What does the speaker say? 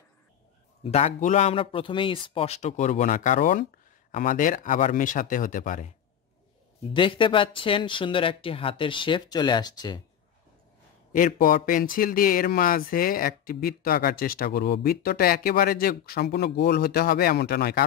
দাগগুলো আমরা প্রথমেই স্পষ্ট করব না, কারণ আমাদের আবার মেশাতে হতে পারে। দেখতে পাচ্ছেন সুন্দর একটি হাতের শেপ চলে আসছে। এরপর পেন্সিল দিয়ে এর মাঝে একটি বৃত্ত আঁকার চেষ্টা করব। বৃত্তটা একেবারে যে সম্পূর্ণ গোল হতে হবে এমনটা নয়।